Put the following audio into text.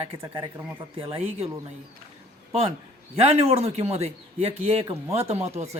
राखीचा कार्यक्रम होता, त्यालाही गेलो नाही. पण ह्या निवडणुकीमध्ये एक एक मत महत्त्वाचं.